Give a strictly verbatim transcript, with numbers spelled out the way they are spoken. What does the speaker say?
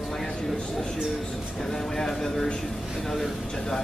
Land use issues, and then we have another issue, another agenda.